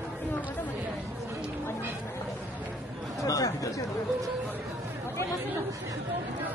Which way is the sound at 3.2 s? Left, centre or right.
Left.